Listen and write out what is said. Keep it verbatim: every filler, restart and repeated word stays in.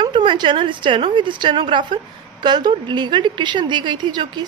To my channel Steno with Stenographer. कल दो legal dictation दी गई थी जो कि।